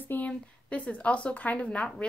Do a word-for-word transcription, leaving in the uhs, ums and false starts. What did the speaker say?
Theme. This is also kind of not really.